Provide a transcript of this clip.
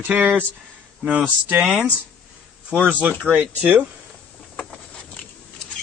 Tears, no stains. Floors look great too.